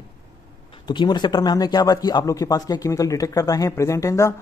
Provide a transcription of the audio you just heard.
तो कीमोरिसेप्टर में हमने क्या बात की, आप लोग के पास क्या केमिकल डिटेक्ट करता है present in the